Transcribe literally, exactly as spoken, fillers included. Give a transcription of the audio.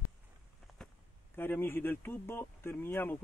Cari amici del tubo, terminiamo.